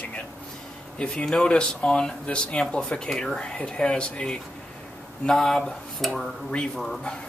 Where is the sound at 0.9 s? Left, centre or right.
Centre.